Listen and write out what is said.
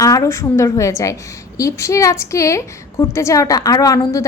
আরও সুন্দর হয়ে যায়। ইপসির আজকে ঘুরতে যাওয়াটা আরও আনন্দ।